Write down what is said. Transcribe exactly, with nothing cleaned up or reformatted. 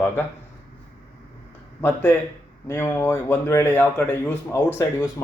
ಮತ್ತು ನೀವು ಒಂದು ವೇಳೆ ಯಾವ ಕಡೆ use outside use.